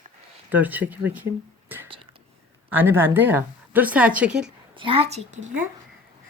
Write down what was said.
Dur çekil bakayım. Anne bende ya. Dur sen çekil. Ya çekildi.